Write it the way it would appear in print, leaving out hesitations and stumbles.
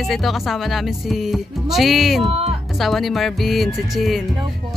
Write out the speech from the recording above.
Ito kasama namin si Chin, asawa ni Marvin, si Chin.